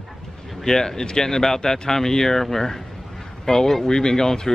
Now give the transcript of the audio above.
Yeah, it's getting about that time of year where, well, we've been going through